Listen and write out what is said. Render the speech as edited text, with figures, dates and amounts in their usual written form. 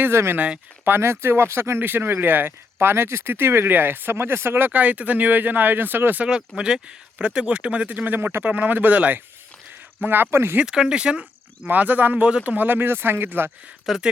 जमीन आहे, पाण्याचे वापसा कंडिशन वेगळी आहे, पाण्याची स्थिती वेगळी आहे. म्हणजे सगळं काय त्याचं नियोजन, आयोजन सगळं सगळं म्हणजे प्रत्येक गोष्टीमध्ये त्याच्यामध्ये मोठ्या प्रमाणामध्ये बदल आहे. मग आपण हीच कंडिशन, माझाच अनुभव जर तुम्हाला मी जर सांगितला तर ते.